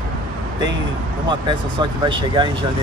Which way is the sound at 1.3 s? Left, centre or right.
Centre.